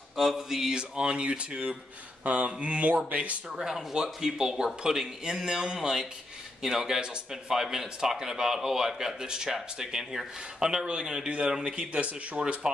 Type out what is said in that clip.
Of these on YouTube, more based around what people were putting in them. Like, you know, guys will spend 5 minutes talking about, oh, I've got this chapstick in here. I'm not really going to do that. I'm going to keep this as short as possible.